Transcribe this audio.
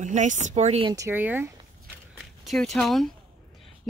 Nice sporty interior, two-tone.